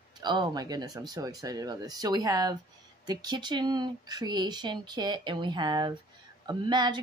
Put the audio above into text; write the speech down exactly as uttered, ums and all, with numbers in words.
Oh my goodness, I'm so excited about this. So we have the kitchen creation kit, and we have a magic.